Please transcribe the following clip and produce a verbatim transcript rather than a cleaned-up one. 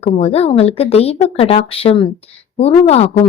இருக்கும்போது அவங்களுக்கு தெய்வ கடாட்சம் உருவாகும்.